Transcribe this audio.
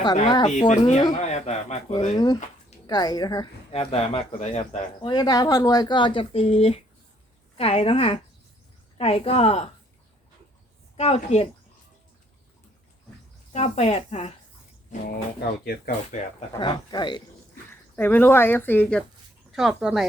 ฝันว่า ตี ฝน เป็นเอียงเนาะแอดดามากกว่าใด เห็นไก่นะคะ แอดดามากกว่าใดแอดดา โอ้ยดาพารวยก็จะตีไก่นะคะ ไก่ก็97 98ค่ะ โอ้97 98นะครับ ค่ะ ไก่ แต่ไม่รู้ว่า FC จะชอบตัวไหน